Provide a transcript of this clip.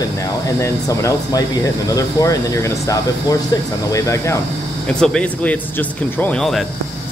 Now, and then someone else might be hitting another floor, and then you're going to stop at floor 6 on the way back down. And so basically it's just controlling all that.